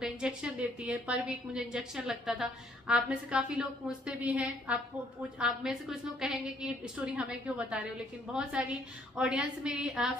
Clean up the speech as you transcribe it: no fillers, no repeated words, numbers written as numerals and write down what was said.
Injection देती है, पर वीक मुझे इंजेक्शन लगता था। आप में से काफी लोग पूछते भी हैं, आप में से कुछ लोग कहेंगे कि स्टोरी हमें क्यों बता रहे हो, लेकिन बहुत सारी ऑडियंस मेरी।